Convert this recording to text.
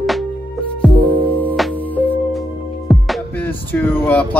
Step is to apply